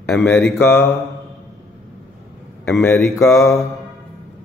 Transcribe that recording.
America, America.